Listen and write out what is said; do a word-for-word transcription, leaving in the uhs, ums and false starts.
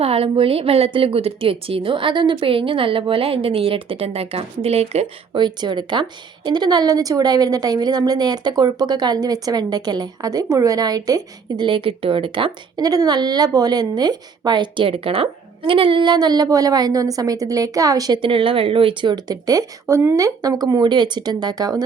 വാളംപുളി വെള്ളത്തിൽ കുതിർത്തി വെച്ചിരുന്നു. അതൊന്ന് പിഴിഞ്ഞ് നല്ലപോലെ അതിന്റെ നീരെടുത്തിട്ട് എന്താക്കാം, ഇതിലേക്ക് ഒഴിച്ചു കൊടുക്കാം. എന്നിട്ട് നല്ലൊന്ന് ചൂടായി വരുന്ന ടൈമിൽ നമ്മൾ നേരത്തെ കൊഴുപ്പൊക്കെ കളഞ്ഞ് വെച്ച വെണ്ടയ്ക്കല്ലേ, അത് മുഴുവനായിട്ട് ഇതിലേക്ക് ഇട്ട് കൊടുക്കാം. എന്നിട്ട് നല്ലപോലെ ഒന്ന് വഴറ്റിയെടുക്കണം. അങ്ങനെ എല്ലാം നല്ലപോലെ വഴന്നു വന്ന സമയത്ത് ഇതിലേക്ക് ആവശ്യത്തിനുള്ള വെള്ളം ഒഴിച്ച് കൊടുത്തിട്ട് ഒന്ന് നമുക്ക് മൂടി വെച്ചിട്ട് എന്താക്കാം, ഒന്ന്.